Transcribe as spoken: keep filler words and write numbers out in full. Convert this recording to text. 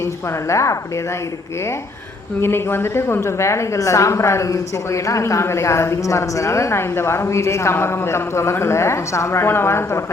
Change பண்ணலை, அப்படியே தான் இருக்குது. இன்றைக்கி வந்துட்டு கொஞ்சம் வேலைகள் அதிகமாக இருந்துச்சு, கிளீனிங் வேலைகள் அதிகமாக இருந்ததுனால நான் இந்த வாரம் வீடே கம கம கம கமக்கல. சாம்பிராணி போன வாரம்.